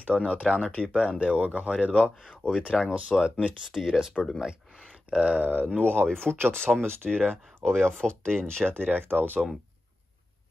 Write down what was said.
Annen trenertype enn det Åge Hareide var, og vi trenger også et nytt styre, spør du meg. Nå har vi fortsatt samme styre, og vi har fått inn Kjetil Rekdal som